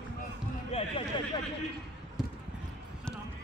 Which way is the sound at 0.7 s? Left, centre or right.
Left.